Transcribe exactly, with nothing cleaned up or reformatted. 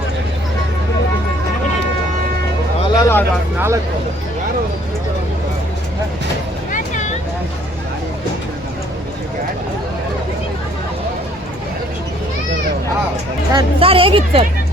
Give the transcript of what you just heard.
Sir, ಹೇಗಿತ್ತು sir?